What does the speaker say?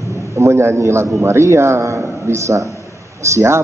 Menyanyi lagu Maria, bisa siapa.